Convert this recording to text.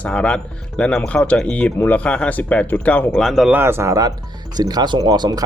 สหรัฐ และนำเข้าจากอียิปต์มูลค่า 58.96 ล้านดอลลาร์สหรัฐ สินค้าส่งออกสำคัญ